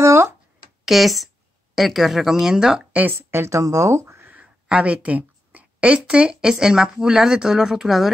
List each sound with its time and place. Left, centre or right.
0.0 s a sound: right
0.8 s a woman's voice: centre
2.9 s speech: right
3.2 s speech: right
3.5 s speech: right
4.3 s a sound: right
6.5 s a woman's voice: centre